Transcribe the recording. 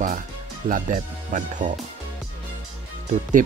La dep ban thoh. To tip.